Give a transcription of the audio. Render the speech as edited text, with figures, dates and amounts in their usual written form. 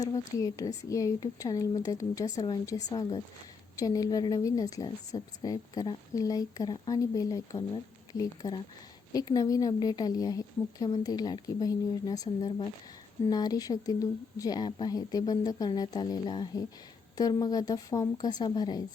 सर्व क्रिएटर्स या यूट्यूब चॅनलमध्ये तुमच्या सर्वांचे स्वागत. चॅनेलवर नवीन असल्यास सबस्क्राईब करा, लाईक करा आणि बेल आयकॉनवर क्लिक करा. एक नवीन अपडेट आली आहे. मुख्यमंत्री लाडकी बहीण योजना संदर्भात नारी शक्ती दूत जे ॲप आहे ते बंद करण्यात आलेलं आहे. तर मग आता फॉर्म कसा भरायचा?